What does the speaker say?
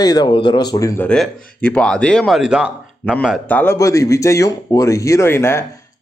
இதை ஒரு தடவை சொல்லியிருந்தார். இப்போ அதே மாதிரி தான் நம்ம தளபதி விஜயும் ஒரு ஹீரோயினை.